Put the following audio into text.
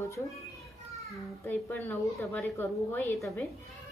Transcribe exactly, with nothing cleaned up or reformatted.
છો. કંઈ પણ નવું તમારે કરવું હોય એ તમે.